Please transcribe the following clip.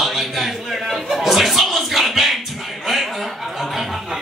Like that. I was like, someone's got to bang tonight, right? Okay.